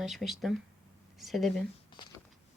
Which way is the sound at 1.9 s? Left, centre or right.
Centre.